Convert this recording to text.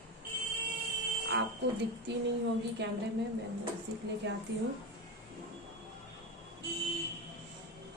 आपको दिखती नहीं होगी कैमरे में, मैं नज़दीक लेके आती हूँ।